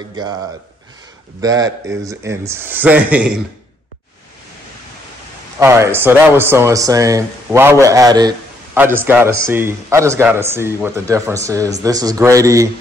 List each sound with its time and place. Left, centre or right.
0.1 s speech: centre
1.4 s speech: centre
5.6 s speech: centre